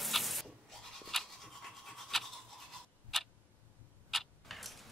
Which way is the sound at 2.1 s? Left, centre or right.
Centre.